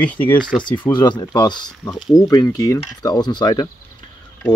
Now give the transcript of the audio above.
Wichtig ist, dass die Fußrasen etwas nach oben gehen auf der Außenseite.